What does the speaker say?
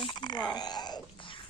Wow.